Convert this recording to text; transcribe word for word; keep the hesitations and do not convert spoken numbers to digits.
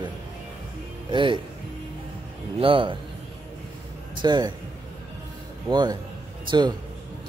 Eight, nine, ten, one, two.